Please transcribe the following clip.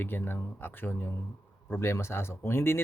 Bigyan ng aksyon yung problema sa aso. Kung hindi nila